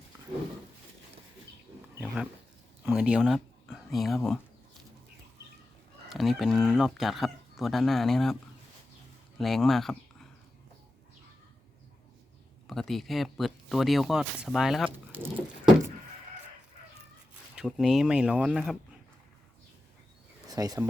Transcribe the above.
เดี๋ยวครับ มือเดียวนะครับ นี่ครับผม อันนี้เป็นรอบจัดครับ ตัวด้านหน้านี่นะครับ แรงมากครับ ปกติแค่เปิดตัวเดียวก็สบายแล้วครับ ชุดนี้ไม่ร้อนนะครับ ใส่สบาย